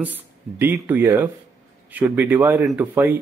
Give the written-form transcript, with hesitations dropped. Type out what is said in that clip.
D to F should be divided into 5